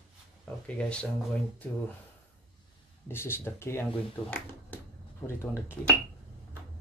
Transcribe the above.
Okay guys, I'm going to, this is the key, I'm going to put it on the key.